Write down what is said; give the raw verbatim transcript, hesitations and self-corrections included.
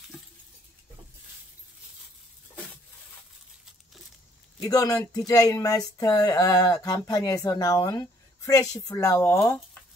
이거는 디자인 마스터 아, 간판에서 나온 fresh flower.